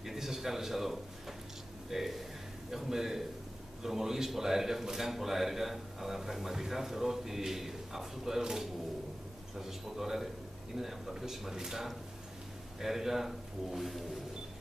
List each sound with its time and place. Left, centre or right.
0.0 s a man's voice: centre